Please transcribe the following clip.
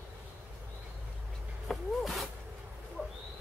Whoa.